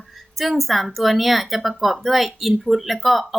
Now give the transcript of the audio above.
ซึ่ง 3 ตัวเนี้ยจะประกอบด้วย Input และก็